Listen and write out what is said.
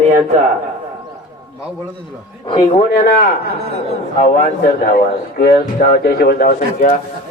यांचा शिगवण यांना अवांतर धावा. स्क्वेअर धावाच्या हिशोबाने धावसंख्या.